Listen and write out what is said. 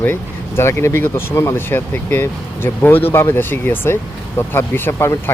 যারা কিনা বিগত সময় মালয়েশিয়া থেকে যে বৈধভাবে দেশে গিয়েছে তথা ভিসা পারমিট।